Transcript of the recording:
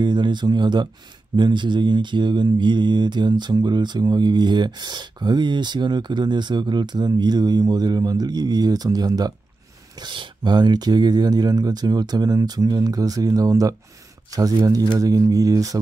대단히 중요하다. 명시적인 기억은 미래에 대한 정보를 제공하기 위해 과거의 시간을 끌어내서 그럴듯한 미래의 모델을 만들기 위해 존재한다. 만일 기억에 대한 이러한 관점이 옳다면 중요한 가설이 나온다. 자세한 일화적인 미래.